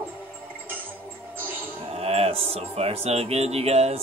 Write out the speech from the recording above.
So far so good, you guys.